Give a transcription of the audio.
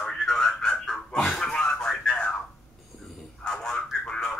You know that's not true. Well, we're live right now. I want people to know.